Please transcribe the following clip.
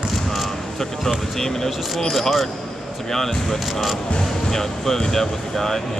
Took control of the team, and it was just a little bit hard, to be honest, with, clearly Dev was the guy.